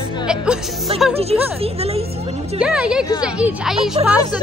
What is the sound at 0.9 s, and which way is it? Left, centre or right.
Speech, centre.